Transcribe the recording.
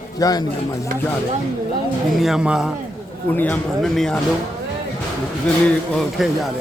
ရတဲ့နေရာမှာယူကြတယ်ဒီနေရာမှာဟိုနေရာမှာနှစ်နေရာလုံးဦးဇင်းလေးဟိုထည့်ကြတယ်။